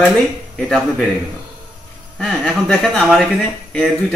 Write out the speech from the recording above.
এটা আপনি বেড়ে গেল। হ্যাঁ, এখন দেখেন আমার এখানে দুইটা।